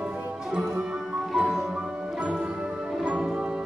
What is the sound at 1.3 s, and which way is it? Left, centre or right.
Music, centre.